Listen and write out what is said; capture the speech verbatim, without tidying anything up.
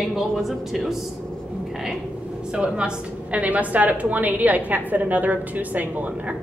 Angle was obtuse, okay? So it must, and they must add up to one eighty. I can't fit another obtuse angle in there.